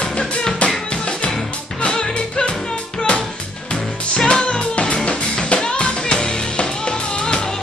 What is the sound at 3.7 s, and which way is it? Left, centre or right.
Music, left.